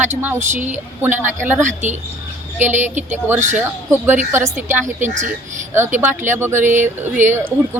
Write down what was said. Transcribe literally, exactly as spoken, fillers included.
माझी मावशी पुण्या नाक्याला राहते गेले कित्येक वर्ष. खूप गरीब परिस्थिती आहे त्यांची. अ, ते बाटल्या वगैरे वे- हुडकून.